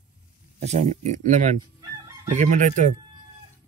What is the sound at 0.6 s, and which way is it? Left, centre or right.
Speech, right.